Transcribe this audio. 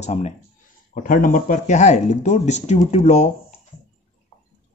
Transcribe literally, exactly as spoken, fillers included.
सामने। और third number पर क्या है, लिख दो डिस्ट्रीब्यूटिव लॉ।